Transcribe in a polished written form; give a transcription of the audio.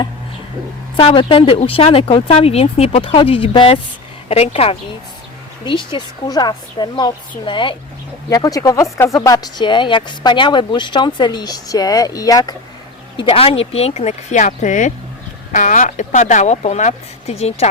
Całe pędy usiane kolcami, więc nie podchodzić bez rękawic. Liście skórzaste, mocne. Jako ciekawostka zobaczcie, jak wspaniałe, błyszczące liście i jak idealnie piękne kwiaty, a padało ponad tydzień czasu.